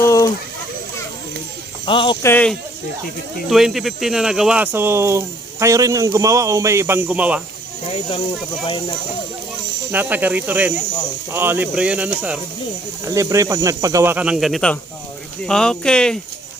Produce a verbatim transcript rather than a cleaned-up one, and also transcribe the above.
Ah, okay. twenty fifteen na nagawa. So, kayo rin ang gumawa o may ibang gumawa? Sa ibang kababayan natin. Na taga rito rin. Oo, libre yun ano, sir? Libre pag nagpagawa ka ng ganito. Okay.